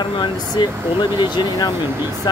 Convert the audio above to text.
Mühendisi olabileceğine inanmıyorum. Bilgisayar